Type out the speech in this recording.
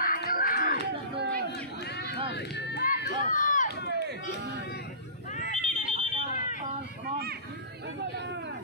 Come on.